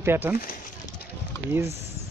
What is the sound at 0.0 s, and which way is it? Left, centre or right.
Speech, right.